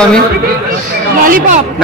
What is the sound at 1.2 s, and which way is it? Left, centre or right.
Speech, right.